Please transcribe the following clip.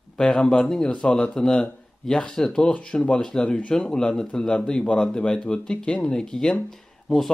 Payg'ambarning risolatini yaxshi to'liq tushunib olishlari uchun ularni tillarida yuboradi deb aytib o'tdik. Keyin Muso.